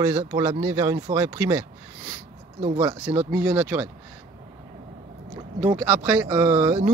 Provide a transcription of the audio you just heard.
pour l'amener vers une forêt primaire. Donc voilà, c'est notre milieu naturel. Donc après, nous,